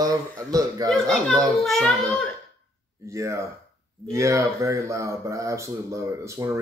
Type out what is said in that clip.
Look, guys, I love Shonda. Yeah, very loud, but I absolutely love it. It's one of the